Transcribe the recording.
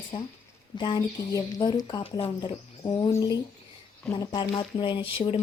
దానికి ఎవ్వరూ కాపలా ఉండరు. ఓన్లీ మన పరమాత్ముడైన శివుడు.